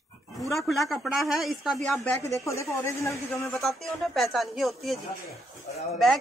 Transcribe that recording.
पूरा खुला कपड़ा है। इसका भी आप बैक देखो, देखो ओरिजिनल की जो मैं बताती हूँ ना पहचान ये होती है जी। बैक।